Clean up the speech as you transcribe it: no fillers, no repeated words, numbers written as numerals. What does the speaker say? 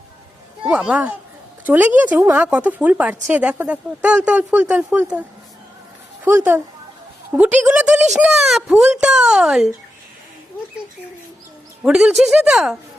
ও বাবা, চলে গিয়েছে। ও মা, কত ফুল পাড়ছে, দেখো দেখো। তোল তোল, ফুল তোল, ফুল তোল, ফুল তোল। গুটিগুলো তুলিস না, ফুল তোল। গুটি তুলছিস না তো?